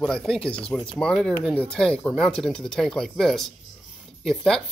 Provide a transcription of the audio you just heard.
What I think is when it's monitored into the tank or mounted into the tank like this, if that